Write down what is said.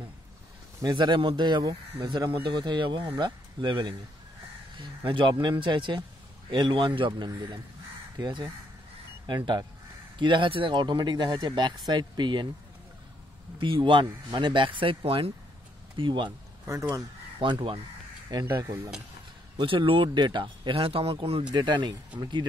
মেজারের মধ্যে যাব, মেজারের মধ্যে কোথায় যাব আমরা? লেভেলিংয়ে। মানে জব নেম চাইছে, L1 job name দিলাম, ঠিক আছে, এন্টার। কি দেখাচ্ছে দেখ, অটোমেটিক দেখাচ্ছে back side PN P1, মানে back side point P1 .1 .1। Enter করলাম, বলছে লোড ডেটা। এখানে তো আমার কোনো ডেটা নেই, আমরা কি?